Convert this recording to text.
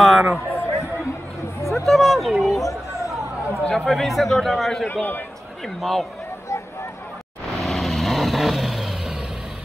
Mano. Você tá maluco. Já foi vencedor da Armagedon. Animal.